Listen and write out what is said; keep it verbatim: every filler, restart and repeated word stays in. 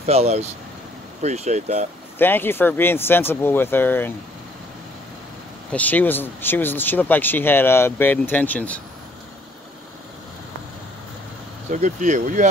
Fellows. Appreciate that. Thank you for being sensible with her, and because she was, she was, she looked like she had uh, bad intentions. So good for you. Well, you have.